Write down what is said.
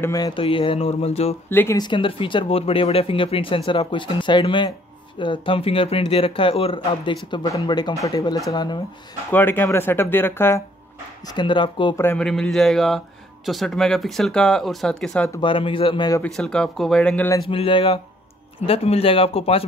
में तो ये है नॉर्मल जो, लेकिन इसके अंदर फीचर बहुत बढ़िया बढ़िया। फिंगरप्रिंट सेंसर आपको इसके साइड में थंब फिंगरप्रिंट दे रखा है और आप देख सकते हो बटन बड़े कंफर्टेबल है चलाने में। Quad camera setup दे रखा है, इसके अंदर आपको प्राइमरी मिल जाएगा 64 मेगापिक्सल का और साथ के साथ 12 मेगापिक्सल का आपको wide angle lens मिल जाएगा। डेप्थ मिल जाएगा आपको 5।